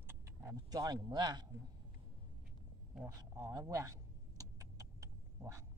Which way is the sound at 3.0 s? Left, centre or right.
Centre.